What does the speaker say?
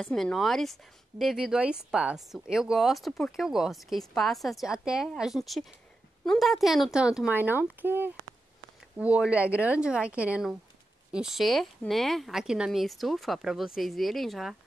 Menores devido ao espaço. Eu gosto porque eu gosto, que espaço até a gente não tá tendo tanto mais não, porque o olho é grande, vai querendo encher, né? Aqui na minha estufa, para vocês verem já.